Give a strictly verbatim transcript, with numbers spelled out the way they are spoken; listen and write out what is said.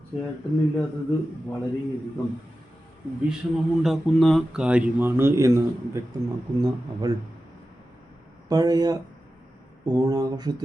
ചേട്ടനില്ലാത്തത് വളരെയധികം വിഷമമുണ്ടാക്കുന്ന കാര്യമാണ് എന്ന് വ്യക്തമാക്കുന്ന അവൾ പഴയ ഓണാഘോഷത്തിൽ.